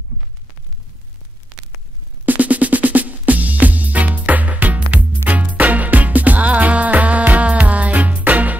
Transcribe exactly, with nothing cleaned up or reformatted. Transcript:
I.